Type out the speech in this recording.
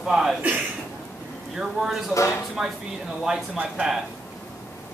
5. Your word is a lamp to my feet and a light to my path.